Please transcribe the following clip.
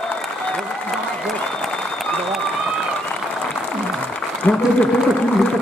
Nós temos 70 quilos.